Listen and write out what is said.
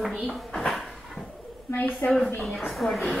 Ma yessawel-d ini-as 4D.